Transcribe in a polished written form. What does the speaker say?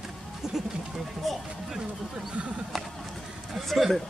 そうだよ。